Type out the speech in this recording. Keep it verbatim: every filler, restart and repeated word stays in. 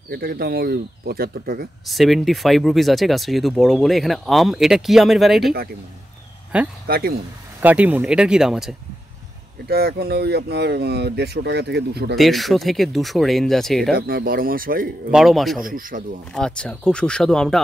এটাকে দাম ওই পঁচাত্তর টাকা। Seventy five rupees আছে গাছটা যেহেতু বড় বলে। এখানে আম, এটা কি আমের ভ্যারাইটি? কাটিমন। হ্যাঁ, কাটিমন। কাটিমন। এটার কি দাম আছে? এটা এখন ওই আপনার দেড়শো টাকা থেকে দুশো টাকা। দেড়শো থেকে দুশো রেঞ্জ আছে এটা। আপনার বারো মাস হয়। বারো মাস হবে। সুস্বাদু আম। আচ্ছা, খুব সুস্বাদু আমটা।